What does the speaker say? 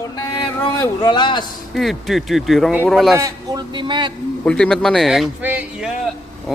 Ini 2012. Idi 2012. Ultimate. Ultimate maning. XV iya.